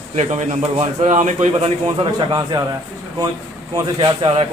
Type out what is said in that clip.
प्लेटों में number 1। Sir हमें कोई पता नहीं कौन सा रिक्शा कहाँ से आ रहा है, कौन कौन से शहर से आ रहा है।